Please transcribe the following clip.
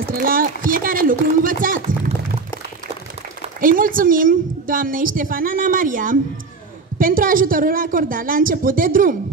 La fiecare lucru învățat. Îi mulțumim doamnei Ștefana Ana Maria pentru ajutorul acordat la început de drum.